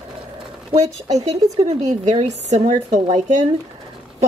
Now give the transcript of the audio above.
which I think is going to be very similar to the lichen,